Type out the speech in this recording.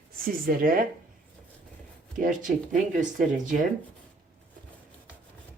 Sizlere gerçekten göstereceğim.